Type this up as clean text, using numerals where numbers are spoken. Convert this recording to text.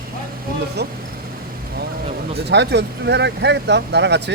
못 넣었어? 네, 못 넣었어요. 자유투 연습 좀 해야겠다. 나랑 같이.